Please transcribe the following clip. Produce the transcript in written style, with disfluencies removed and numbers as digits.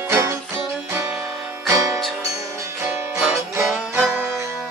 ความฝัน ของเธอแค่ผ่านมา